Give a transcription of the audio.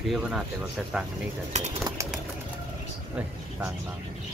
Video बनाते वक्त तंग नहीं करते। ओए, तंग ना।